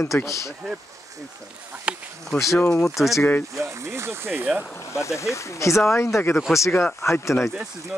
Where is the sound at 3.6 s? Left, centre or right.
Right.